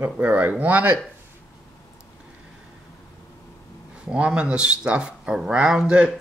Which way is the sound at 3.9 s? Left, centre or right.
Centre.